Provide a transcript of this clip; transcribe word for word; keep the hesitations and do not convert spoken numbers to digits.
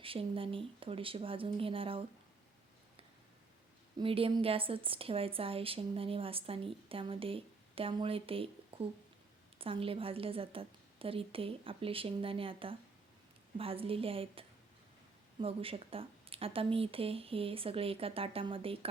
शेंगदाणे थोडेसे भाजून घेणार आहोत. मीडियम गॅसच ठेवायचा आहे शेंगदाणे भाजताना, त्यामध्ये त्यामुळे ते खूप चांगले भाजले जातात. तर इथे आपले शेंगदाणे आता भाजलेले आहेत, बघू शकता. आता मी इथे हे सगळे एका ताटामध्ये.